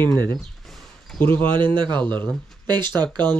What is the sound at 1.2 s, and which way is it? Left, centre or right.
Speech, left.